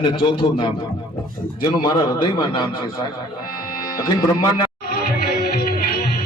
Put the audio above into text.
અને ચોથું નામ જેનું મારા હૃદયમાં નામ છે સાહેબ, અખિલ બ્રહ્માંડના.